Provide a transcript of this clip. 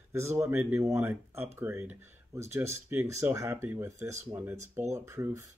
This is what made me want to upgrade, was just being so happy with this one. It's bulletproof.